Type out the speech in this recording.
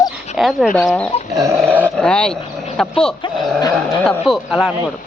ఏడ్రాడా? రాయ్, తప్పు తప్పు, అలా అనకూడదు.